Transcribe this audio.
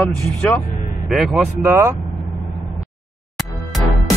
좀 주십시오. 네, 고맙습니다.